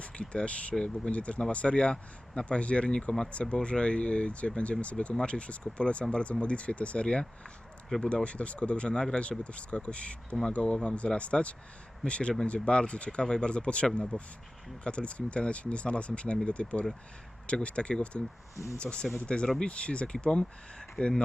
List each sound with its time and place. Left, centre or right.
0.0 s speech: left
2.9 s speech: centre
3.5 s speech: left
7.9 s speech: centre
8.1 s speech: left
20.7 s speech: centre